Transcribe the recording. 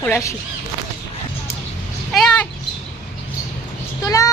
করে আসি। এই আয়। তোলা।